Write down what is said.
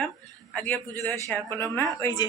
আজকে পুজো দেওয়া শেয়ার করলাম না। ওই যে।